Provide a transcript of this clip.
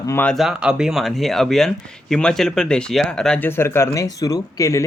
माझा अभिमान हे अभियान हिमाचल प्रदेश या राज्य सरकारने सुरू केलेले.